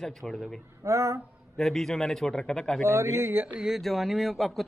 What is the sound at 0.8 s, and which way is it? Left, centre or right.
Speech, right.